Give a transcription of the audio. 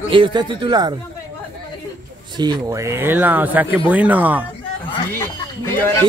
¿Y usted es titular? Sí, abuela, o sea, qué buena. Sí.